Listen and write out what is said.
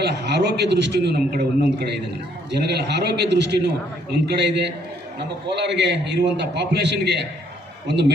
ಆರೋಗ್ಯ ದೃಷ್ಟಿನೂ ನಮ್ಮ ಕಡೆ ಒಂದೊಂದು ಕಡೆ ಇದೆ. ನಮ್ಮ ಜನಗಳ ಆರೋಗ್ಯ ದೃಷ್ಟಿನೂ ಒಂದು ಕಡೆ ಇದೆ. ನಮ್ಮ ಕೋಲಾರಿಗೆ ಇರುವಂಥ ಪಾಪ್ಯುಲೇಷನ್ಗೆ ಒಂದು.